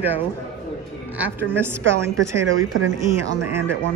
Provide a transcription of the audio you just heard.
After misspelling potato, we put an E on the end at one